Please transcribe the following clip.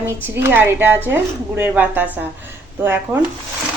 মিছরি, আর এটা আছে গুড়ের বাতাসা। তো এখন।